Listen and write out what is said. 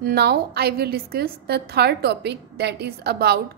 Now I will discuss the third topic, that is about